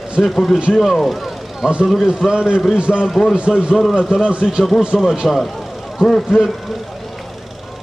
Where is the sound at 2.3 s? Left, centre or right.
Right.